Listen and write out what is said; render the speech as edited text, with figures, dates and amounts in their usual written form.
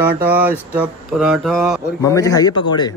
Paratha, stuff paratha और mummy जी खाइए पकौड़े।